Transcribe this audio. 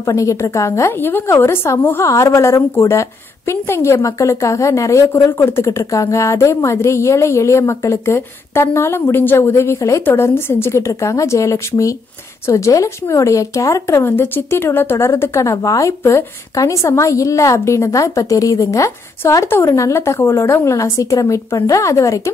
பண்ணிக்கிட்டு இருக்காங்க. இவங்க ஒரு சமூக ஆர்வலரும் கூட. பின்தங்கிய மக்களுக்காக நிறைய குரல் கொடுத்துக்கிட்டு இருக்காங்க. அதே மாதிரி ஏழை எளிய மக்களுக்கு தன்னால முடிஞ்ச உதவிகளை தொடர்ந்து செஞ்சுக்கிட்டு இருக்காங்க ஜெயலட்சுமி. ஸோ ஜெயலட்சுமியோடைய கேரக்டரை வந்து சித்தி 2ல தொடர்றதுக்கான வாய்ப்பு கணிசமா இல்லை அப்படின்னு தான் இப்ப தெரியுதுங்க. ஸோ அடுத்த ஒரு நல்ல தகவலோட உங்களை நான் சீக்கிரம் மீட் பண்றேன். அது வரைக்கும்.